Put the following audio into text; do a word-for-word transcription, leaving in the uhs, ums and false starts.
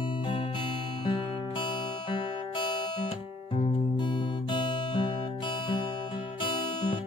(no speech)